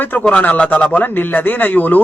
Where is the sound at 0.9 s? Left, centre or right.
Left.